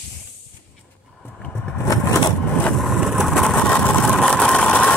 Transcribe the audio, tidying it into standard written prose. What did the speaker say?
(no speech)